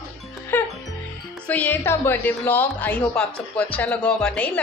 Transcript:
सो ये था birthday vlog. I hope आप सबको अच्छा लगा होगा, नहीं।